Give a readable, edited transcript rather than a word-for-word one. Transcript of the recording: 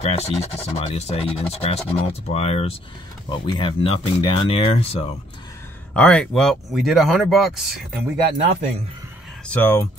Scratch these because somebody will say you didn't scratch the multipliers, but we have nothing down there. So, all right, well, we did $100 and we got nothing. So.